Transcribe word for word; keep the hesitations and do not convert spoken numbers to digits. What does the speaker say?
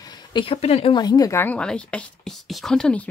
Ich bin dann irgendwann hingegangen, weil ich echt, ich, ich konnte nicht mehr.